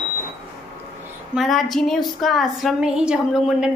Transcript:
महाराज जी ने उसका आश्रम में ही जब हम लोग मुंडन।